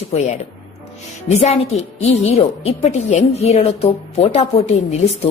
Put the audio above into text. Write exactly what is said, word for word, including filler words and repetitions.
పోయాడు. నిజానికి ఈ హీరో ఇప్పటి యంగ్ హీరోలతో పోటాపోటీ నిలుస్తూ.